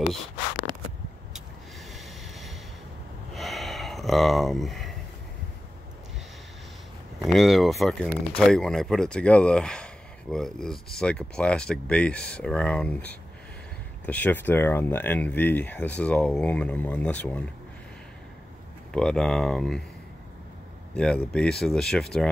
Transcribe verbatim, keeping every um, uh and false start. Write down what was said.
Was. Um, I knew they were fucking tight when I put it together, but it's like a plastic base around the shifter on the N V. This is all aluminum on this one. But, um, yeah, the base of the shifter